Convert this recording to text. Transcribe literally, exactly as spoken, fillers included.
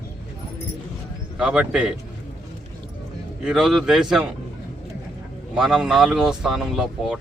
కాబట్టి ఈరోజు దేశం మనం నాలుగో స్థానంలో పోవటం.